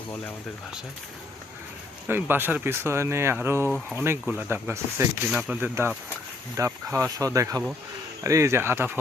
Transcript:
বলে আমাদের ভাষায়। ওই বাসার পিছনে আরো অনেকগুলা ডাব গাছ আছে, একদিন আপনাদের ডাব ডাব খাওয়া সহ দেখাবো। আর এই যে আতা।